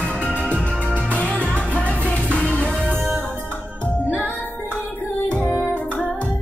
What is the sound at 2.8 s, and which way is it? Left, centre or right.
Music, right.